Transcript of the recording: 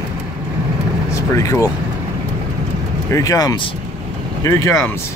It's pretty cool. Here he comes. Here he comes.